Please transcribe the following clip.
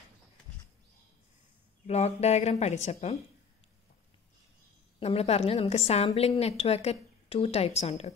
Block diagram പഠിച്ചപ്പം നമ്മൾ പറഞ്ഞു നമുക്ക് sampling network two types ഉണ്ട്.